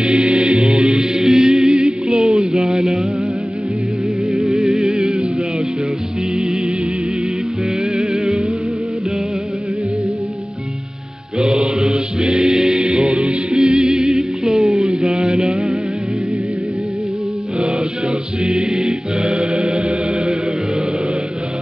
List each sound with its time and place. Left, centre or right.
0.0 s music: right
4.3 s music: centre
8.0 s music: centre
11.3 s music: centre
18.4 s mantra: centre